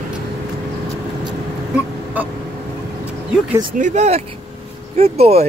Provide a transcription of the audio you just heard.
Oh, you kissed me back. Good boy.